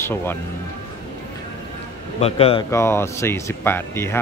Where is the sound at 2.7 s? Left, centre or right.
Centre.